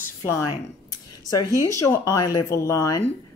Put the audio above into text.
Flying. So here's your eye level line.